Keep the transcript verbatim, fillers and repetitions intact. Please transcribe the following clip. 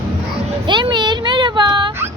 Emir merhaba.